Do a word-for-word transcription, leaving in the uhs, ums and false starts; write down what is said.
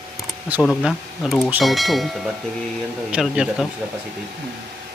Nasunog na. Nalusaw to. Sa battery yan to. Charger to. Capacity.